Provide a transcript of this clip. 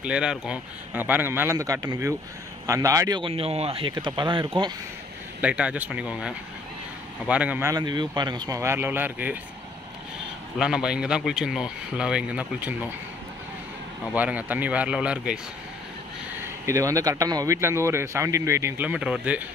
கிளியராக இருக்கும். அங்கே பாருங்கள், மேலே அந்த காட்டன் வியூ. அந்த ஆடியோ கொஞ்சம் எக்கத்தப்பாக தான் இருக்கும், லைட்டாக அட்ஜஸ்ட் பண்ணிக்கோங்க. அங்க பாருங்கள், மேலே அந்த வியூ பாருங்கள், சும்மா வேறு லெவலாக இருக்குது. ஃபுல்லாக நம்ம இங்கே தான் குளிச்சிருந்தோம், ஃபுல்லாகவே இங்கே தான் குளிச்சிருந்தோம். அங்க பாருங்கள், தண்ணி வேறு லெவலாக இருக்குது கைஸ். இது வந்து கரெக்டாக நம்ம வீட்டிலேருந்து ஒரு 17 to 18 kilometre வருது.